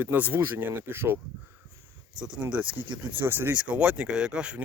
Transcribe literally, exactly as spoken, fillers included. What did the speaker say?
На звуження не пішов. Це трындець, скільки тут цього сирійського ватника, яка ж в